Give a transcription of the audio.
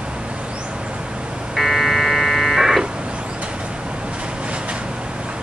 (no speech)